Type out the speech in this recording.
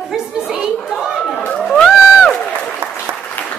Christmas Eve Diner. Woo!